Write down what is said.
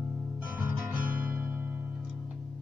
(no speech)